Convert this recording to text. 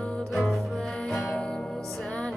With flames and